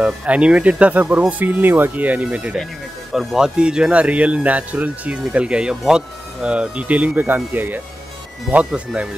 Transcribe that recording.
Animated था sir, पर वो फील नहीं हुआ कि ये एनिमेटेड है और बहुत ही जो है ना रियल नेचुरल चीज़ निकल के आई है। बहुत डिटेलिंग पे काम किया गया है, बहुत पसंद आई मुझे।